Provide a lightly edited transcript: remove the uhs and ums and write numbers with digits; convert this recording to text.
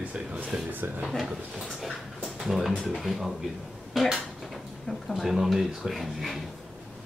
This side, I stand this side. I got to stand. No, I need to bring out again. Yeah. It'll come out. So normally it's quite easy.